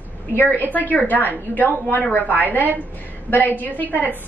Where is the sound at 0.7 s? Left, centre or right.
Left.